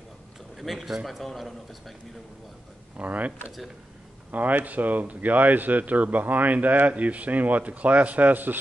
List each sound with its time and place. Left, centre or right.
0.6 s a man's voice: centre
3.0 s speech: right